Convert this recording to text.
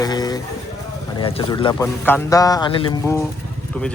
आहे आणि याच्या जोडीला आपण कांदा आणि लिंबू तुम्ही.